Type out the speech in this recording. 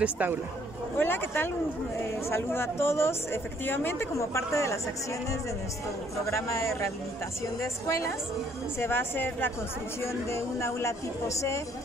Esta aula. Hola, ¿qué tal? Un saludo a todos. Efectivamente, como parte de las acciones de nuestro programa de rehabilitación de escuelas, se va a hacer la construcción de un aula tipo C.